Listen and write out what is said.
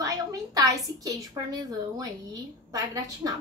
Vai aumentar esse queijo parmesão aí para gratinar.